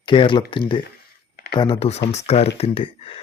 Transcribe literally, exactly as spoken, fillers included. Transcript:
കേരളത്തിന്റെ തനതു സംസ്കാരത്തിന്റെ.